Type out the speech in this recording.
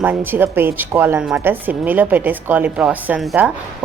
మంచిగా పేర్చుకోవాలన్నమాట. సిమ్మిలో పెట్టేసుకోవాలి ప్రాసెస్ అంతా.